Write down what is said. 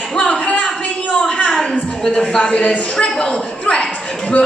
While clapping your hands for the fabulous triple threat.